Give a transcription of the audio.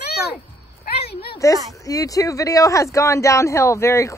Riley, move. This YouTube video has gone downhill very quickly.